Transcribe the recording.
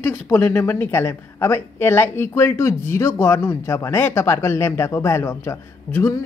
Polynomial निकाल्यौँ। अब यसलाई equal to zero गर्नुहुन्छ भने तपाईँहरूको ल्याम्डाको भ्यालु आउँछ, जुन।